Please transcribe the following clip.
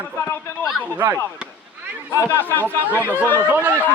Зараз один одного Грай. ставите. Да, сам, сам. Зона, зона, зона.